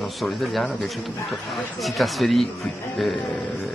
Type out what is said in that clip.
Non solo italiano, che a un certo punto si trasferì qui.